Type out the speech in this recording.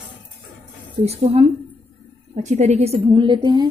तो इसको हम अच्छी तरीके से भून लेते हैं।